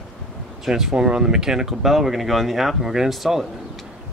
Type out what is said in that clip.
Transformer on the mechanical bell. We're going to go in the app and we're going to install it.